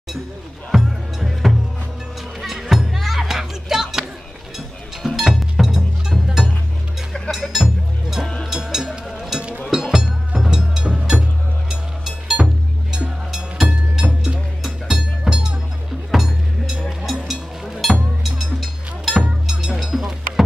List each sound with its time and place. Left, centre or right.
0.7 s music: centre